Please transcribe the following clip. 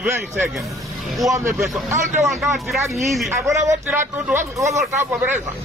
Vem, segue-me. O homem pensou, onde eu andava a tirar milho, agora eu vou tirar tudo, vou voltar à pobreza.